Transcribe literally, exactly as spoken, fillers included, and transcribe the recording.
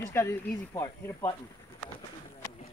Just got to do the easy part. Hit a button.